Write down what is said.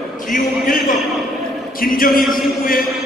기호 1번 김정희 후보의.